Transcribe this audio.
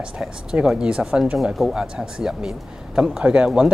Test，一個20分鐘嘅高壓測試入面，咁佢嘅穩定。